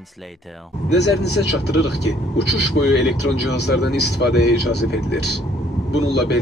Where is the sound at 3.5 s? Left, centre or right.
Left.